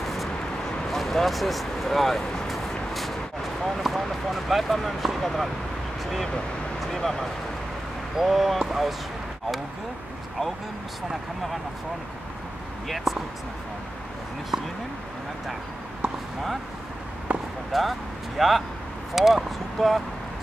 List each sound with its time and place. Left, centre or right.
0.0 s a sound: centre
0.8 s speech: centre
2.9 s a sound: centre
3.6 s speech: centre
12.8 s speech: centre
17.3 s basketball bounce: right
17.7 s speech: centre